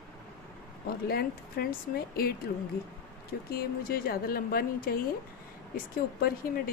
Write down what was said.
और length friends मैं 8 लूँगी क्योंकि ये मुझे ज़्यादा लंबा नहीं चाहिए, इसके ऊपर ही मैं।